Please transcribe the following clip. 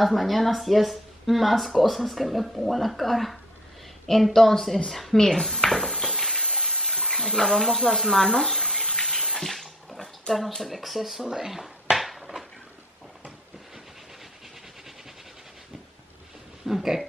Las mañanas y es más cosas que me pongo en la cara. Entonces, miren, nos lavamos las manos para quitarnos el exceso de... Ok.